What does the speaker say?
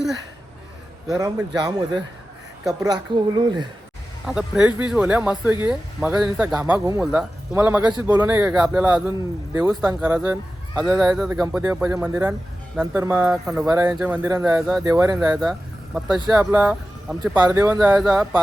गरम पण जाम होतं, कपडं अख्खं उलवले. आता फ्रेश बीच बोलल्या मस्त की मगा नुसता घामाघूम बोलता. तुम्हाला मगाशीच बोलू नाही का, आपल्याला अजून देवस्थान करायचं, आपल्याला जायचं तर गणपती बाप्पाच्या मंदिरात, नंतर मग खंडोबारायांच्या मंदिरात जायचा, देवाऱ्यान जायचा, मग तसे आपला आमचे पारदेवन जायचा.